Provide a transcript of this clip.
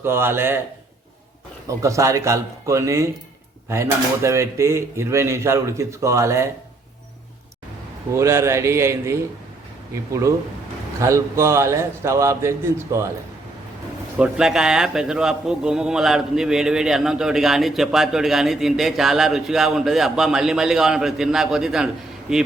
కోవాలి. ఒకసారి కలుపుకొని పైన మూత పెట్టి 20 నిమిషాలు ఉడికించుకోవాలి. కూర రెడీ అయింది. ఇప్పుడు కలుపుకోవాలి. స్టవ్ ఆఫ్ చేసి దించుకోవాలి. పొట్లకాయ పెసరపప్పు గుమగుమలాడుతుంది. వేడి వేడి అన్నంతో కానీ చపాతీతోటి కానీ తింటే చాలా రుచిగా ఉంటుంది. అబ్బా, మళ్ళీ మళ్ళీ కావాలంటే తిన్నా కొద్దీ తినాలి. ఈ.